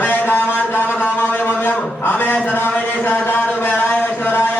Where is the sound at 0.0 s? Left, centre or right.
Left.